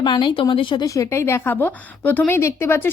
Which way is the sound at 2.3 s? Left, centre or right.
Left.